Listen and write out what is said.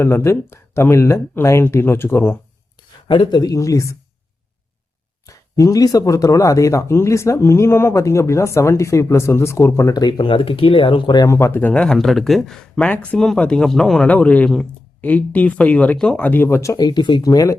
வந்து தமிழில் 90ன்னு வச்சுக்கிருவோம். அடுத்தது இங்கிலீஷ். இங்கிலீஷை பொறுத்தளவில் அதே தான். இங்கிலீஷில் மினிமமாக பார்த்தீங்க அப்படின்னா 75+ வந்து ஸ்கோர் பண்ண ட்ரை பண்ணுங்கள். அதுக்கு கீழே யாரும் குறையாமல் பார்த்துக்கோங்க. 100க்கு மேக்ஸிமம் பார்த்தீங்க அப்படின்னா உங்களால் ஒரு 85 வரைக்கும், அதிகபட்சம் 85க்கு மேலே.